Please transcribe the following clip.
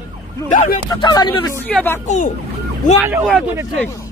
날 왜 쫓아다니면서 씨발 맞고 뭐 하는 거야 도대체.